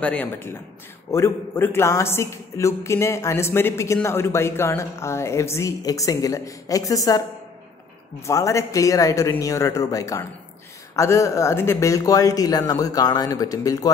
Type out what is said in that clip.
ചെയ്യാൻ പറ്റില്ല. ഒരു ക്ലാസിക് ലുക്കിനെ അനുസ്മരിപ്പിക്കുന്ന ഒരു ബൈക്കാണ് FZX എങ്കിൽ XSR വളരെ ക്ലിയർ ആയിട്ടൊരു നിയോ റെട്രോ ബൈക്കാണ്. അതിന്റെ ബിൽഡ് ക്വാളിറ്റി എല്ലാം നമുക്ക് കാണാനും പറ്റും. ബിൽഡ്.